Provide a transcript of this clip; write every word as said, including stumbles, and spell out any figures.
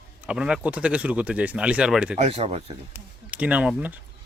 আপনারা কোথা থেকে শুরু করতে চাইছেন? আলিশার বাড়ি থেকে? আলিশার বাড়ি থেকে। কি নাম আপনার?